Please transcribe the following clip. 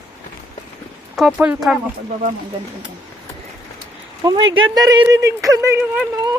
Couple kami. Pagbaba mo, ang ganda niya. Oh my God, naririnig ko na yung ano.